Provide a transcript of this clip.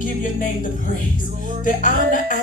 Give your name the praise, the honor,